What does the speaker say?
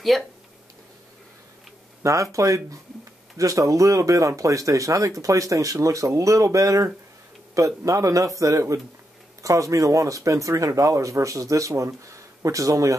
Yep. Now, I've played just a little bit on PlayStation. I think the PlayStation looks a little better, but not enough that it would cause me to want to spend $300 versus this one, which is only